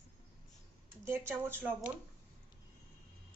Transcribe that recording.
1.5 চামচ লবণ।